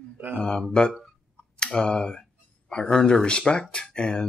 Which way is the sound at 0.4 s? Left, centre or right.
Centre.